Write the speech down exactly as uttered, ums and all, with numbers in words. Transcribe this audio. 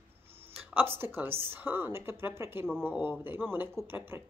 Obstacles, ha, neke prepreke imamo ovdje, imamo neku prepreku.